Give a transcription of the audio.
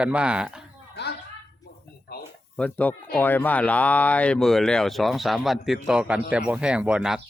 กันมา ฝนตกอ่อยมาหลายมื้อแล้ว 2-3 วันติดต่อกัน แต่บ่แฮงบ่หนัก